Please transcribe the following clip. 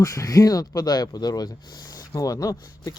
Що він відпадає по дорозі. От, ну, такі.